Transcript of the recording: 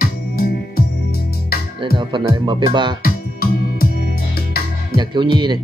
Đây là phần này MP3 nhạc thiếu nhi này.